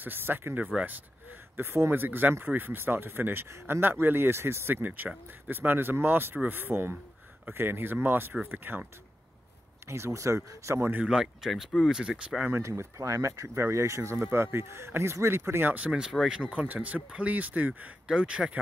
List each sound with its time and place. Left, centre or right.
0.0 s speech: right
4.8 s speech: right
9.8 s speech: right
10.9 s speech: centre
12.5 s speech: right
15.7 s speech: centre
16.1 s speech: centre
16.3 s speech: right